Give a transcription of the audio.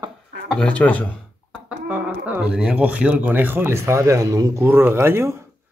¿Por qué has hecho eso? Lo tenía cogido el conejo, le estaba pegando un curro al gallo.